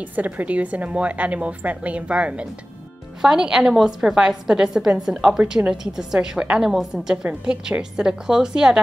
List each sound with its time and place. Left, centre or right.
0.1 s a woman's voice: centre